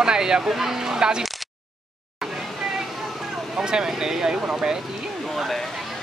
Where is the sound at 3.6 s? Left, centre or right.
Centre.